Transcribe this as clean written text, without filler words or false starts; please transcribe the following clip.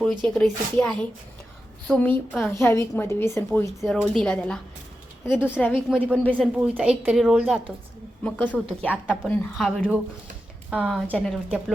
पोळीची एक रेसिपी आहे. सो मी ह्या वीकमध्ये बेसन पोळीचा रोल दिला त्याला. दुसऱ्या वीकमध्ये पण बेसन पोळीचा एक तरी रोल जातोच. मग कसं होतं की आत्ता पण हा व्हिडिओ चॅनलवरती अपलोड.